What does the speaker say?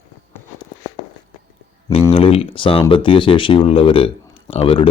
നിങ്ങളിൽ സാമ്പത്തിക ശേഷിയുള്ളവർ അവരുടെ